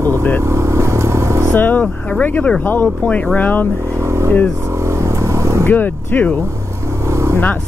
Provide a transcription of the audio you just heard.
A little bit. So a regular hollow point round is good too. Not